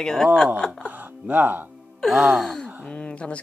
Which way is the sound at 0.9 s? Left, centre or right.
Right.